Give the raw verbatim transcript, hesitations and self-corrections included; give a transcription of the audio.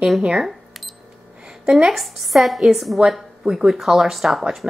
in here. The next set is what we would call our stopwatch